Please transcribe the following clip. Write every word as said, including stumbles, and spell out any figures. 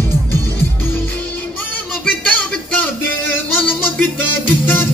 Malama bita bita de, malama bita bita.